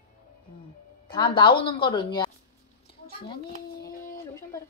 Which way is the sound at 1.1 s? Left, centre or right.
Centre.